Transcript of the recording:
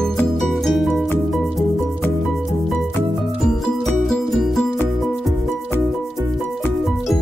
(no speech)